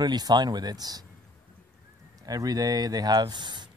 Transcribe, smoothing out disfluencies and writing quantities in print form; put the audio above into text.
Really fine with it. Every day they have